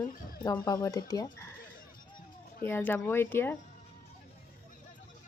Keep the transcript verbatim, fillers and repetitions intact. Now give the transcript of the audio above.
গম পাব তেতিয়া। এয়া যাব এতিয়া।